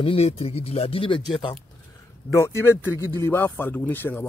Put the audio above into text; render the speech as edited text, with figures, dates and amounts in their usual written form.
Ni ne ye tiriki dili, a dili bɛ jɛ tan. Donc i bɛ tiriki dili, i b'a farijuguni siɲɛ ka bɔ.